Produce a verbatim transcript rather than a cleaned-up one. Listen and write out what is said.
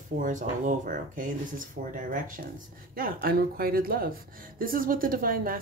Four is all over, okay? This is four directions. Yeah, unrequited love. This is what the Divine Masculine